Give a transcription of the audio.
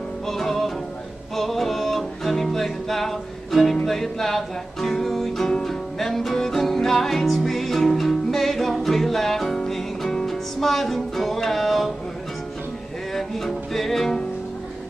Oh, oh, let me play it loud, let me play it loud, like, do you remember the nights we made our way laughing, smiling for hours, anything.